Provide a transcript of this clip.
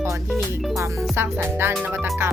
กรที่มีความสร้างสรรค์ด้านนวัตกรรม